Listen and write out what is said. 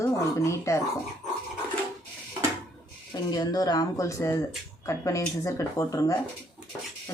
உங்களுக்கு நீட்டாக இருக்கும். இங்கே வந்து ஒரு ஆம்கோல் கட் பண்ணி சிசர் கட் போட்டுருங்க.